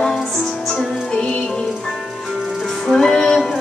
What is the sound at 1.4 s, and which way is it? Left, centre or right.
Music, centre.